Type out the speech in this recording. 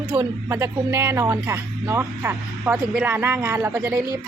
ทุนมันจะคุ้มแน่นอนค่ะเนาะค่ะ พอถึงเวลาหน้างานเราก็จะได้รีบ